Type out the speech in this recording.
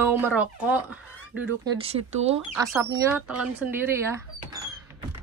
Mau merokok, duduknya di situ, asapnya telan sendiri ya.